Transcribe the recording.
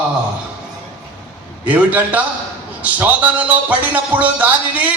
ఏమిటంట? శోధనలో పడినప్పుడు దానిని.